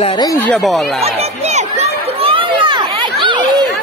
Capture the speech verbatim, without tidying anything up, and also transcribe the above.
Laranja bola.